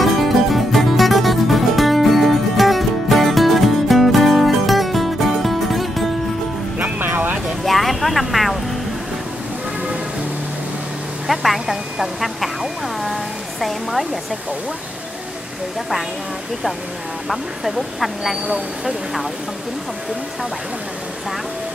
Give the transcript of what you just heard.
Năm màu hả chị? Dạ em có 5 màu. Các bạn cần tham khảo xe mới và xe cũ á, thì các bạn chỉ cần bấm Facebook Thanh Lan Lưu, số điện thoại 0909 675556.